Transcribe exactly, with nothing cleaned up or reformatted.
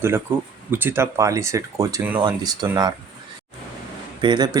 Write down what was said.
లకు ఉచిత పాలిసెట్ కోచింగ్ను అందిస్తున్నారు. పేద.